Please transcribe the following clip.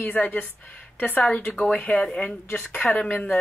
I just decided to go ahead and just cut them in